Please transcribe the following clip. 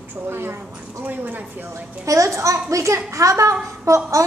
Control you. Only when I feel like it. Hey, we can, how about, well,